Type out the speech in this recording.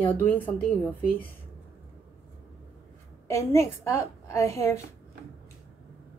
You're doing something with your face. And next up, I have